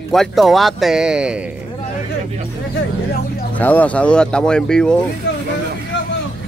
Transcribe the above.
Cuarto bate. Saludos, saludos, estamos en vivo.